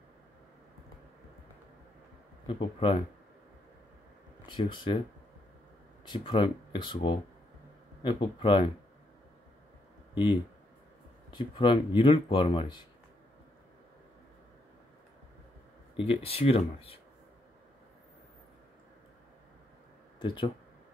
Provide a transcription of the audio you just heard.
F prime gx의 g prime x고 f prime 2 g prime 2를 구하란 말이지. 이게 10이란 말이죠. 됐죠?